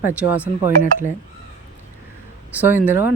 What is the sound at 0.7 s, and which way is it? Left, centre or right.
Speech, right.